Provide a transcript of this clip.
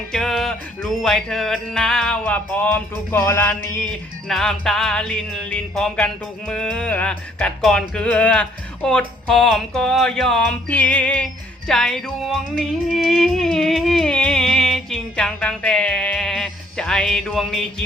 เจอ รู้ไว้เถิดนะว่าพร้อมทุกกรณี น้ำตาลินลินพร้อมกันทุกเมื่อ กัดก้อนเกลือ อดพร้อมก็ยอมพี่ ใจดวงนี้ จริงจังตั้งแต่ ใจดวงนี้จริง